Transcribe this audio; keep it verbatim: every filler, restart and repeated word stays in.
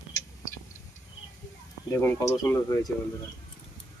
দেখুন কত সুন্দর হয়েছে বন্ধুরা।